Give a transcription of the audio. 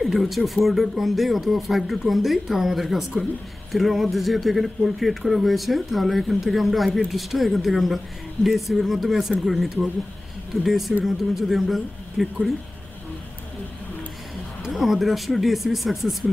এটা হচ্ছে 4.1 দিই অথবা 5.1 দিই, তাও আমাদের কাজ করবে। তাহলে আমাদের যেহেতু এখানে পোল ক্রিয়েট করা হয়েছে, তাহলে এখান থেকে আমরা আইপি অ্যাড্রেসটা এখান থেকে আমরা ডিএইচসিপির মাধ্যমে অ্যাসাইন করে নিতে পারবো। তো ডিএইচসিপির মাধ্যমে যদি আমরা ক্লিক করি, তো আমাদের আসলে ডিএইচসিপি সাকসেসফুল।